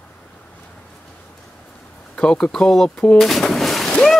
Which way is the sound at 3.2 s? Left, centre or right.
Centre.